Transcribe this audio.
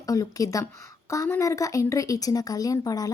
ఓ లుక్కిద్దాం. కామనర్గా entry ఇచ్చిన కళ్యాణ్ పడాల.